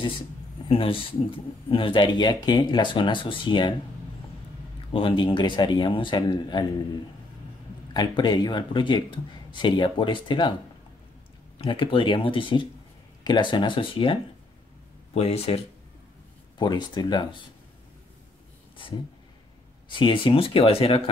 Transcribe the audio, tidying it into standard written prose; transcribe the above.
Entonces nos daría que la zona social, o donde ingresaríamos al predio, al proyecto, sería por este lado. Ya que podríamos decir que la zona social puede ser por estos lados, ¿sí? Si decimos que va a ser acá,